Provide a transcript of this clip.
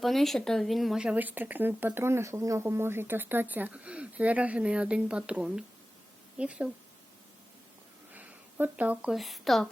Понижче, то він може вистрикнути патрони, що в нього може остатися заряджений один патрон. І все. От так ось. Так.